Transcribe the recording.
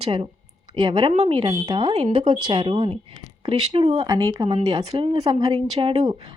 ఎవరమ్మ మీరంతా, ఎందుకొచ్చారు అని. కృష్ణుడు అనేక మంది అసురులను సంహరించాడు.